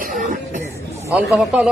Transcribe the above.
Ontoto.